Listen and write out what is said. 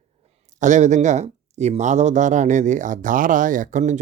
అదేవిధంగా ఈ మాధవధార అనేది ఆ ధార ఎక్కడి నుంచి